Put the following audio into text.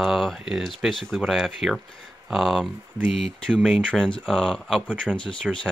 is basically what I have here. The two main output transistors